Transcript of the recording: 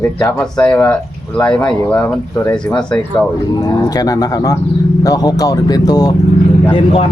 ไปจับมาใส่ว่าไล่มาอยู่ว่ามันตัวใดสิมาใส่เก้าอยู่นะ แค่นั้นนะครับเนาะแต่ว่า69นี่เป็นตัวเด่นก่อน